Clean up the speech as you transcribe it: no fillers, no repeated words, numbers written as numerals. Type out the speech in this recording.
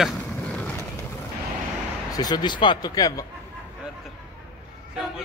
Sei soddisfatto, Kev? Certo. Siamo